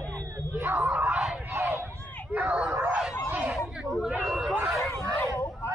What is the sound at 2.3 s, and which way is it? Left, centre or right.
Dog, right.